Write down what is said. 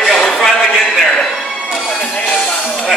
We're finally getting there.